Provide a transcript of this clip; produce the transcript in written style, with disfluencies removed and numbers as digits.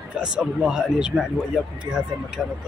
فأسأل الله أن يجمعني وإياكم في هذا المكان.